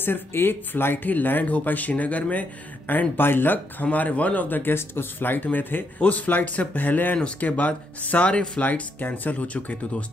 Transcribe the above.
सिर्फ एक फ्लाइट ही लैंड हो पाई श्रीनगर में and by luck हमारे one of the guest उस फ्लाइट में थे। उस फ्लाइट से पहले एंड उसके बाद सारे फ्लाइट्स कैंसिल हो चुके थे दोस्तों।